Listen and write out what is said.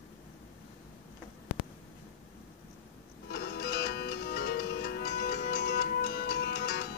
(no speech)